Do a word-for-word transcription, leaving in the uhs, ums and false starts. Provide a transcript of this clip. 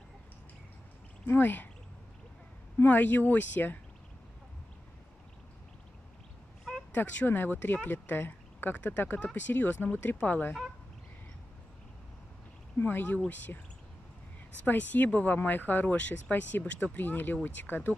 Ой, мои оси. Так, что она его треплет-то? Как-то так это по-серьезному трепала. Мои оси. Спасибо вам, мои хорошие, спасибо, что приняли Утика.